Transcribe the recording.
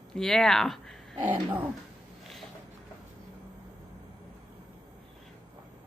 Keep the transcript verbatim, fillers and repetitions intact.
Yeah. And uh,